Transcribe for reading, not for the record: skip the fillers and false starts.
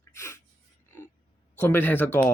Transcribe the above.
คนไปแทงสกอร์